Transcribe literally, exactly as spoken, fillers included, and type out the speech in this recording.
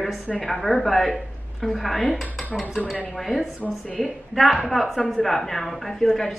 Weirdest thing ever, but okay, I'll do it anyways. We'll see. That about sums it up now. I feel like I just